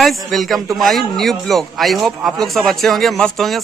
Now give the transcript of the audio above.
Guys, welcome to my new blog. I hope आप लोग सब अच्छे होंगे, मस्त होंगे।